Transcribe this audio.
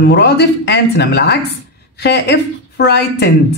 المرادف antonym العكس. خائف frightened.